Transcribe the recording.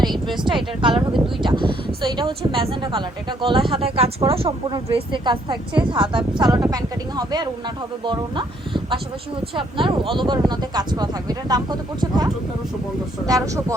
এই ড্রেসটা, এটার কালার হবে দুইটা। সো এটা হচ্ছে ম্যাজেন্টা কালারটা, এটা গলায় হাতায় কাজ করা, সম্পূর্ণ ড্রেসের কাজ থাকছে। হাতা সালোয়ারটা প্যান্ট কাটিং হবে আর ওড়নাটা হবে বড় ওড়না, পাশাপাশি হচ্ছে আপনার অল ওভার ওড়নাতে কাজ করা থাকবে। এটার দাম কত পড়ছে ভাইয়া? 1350 টাকা। 1350।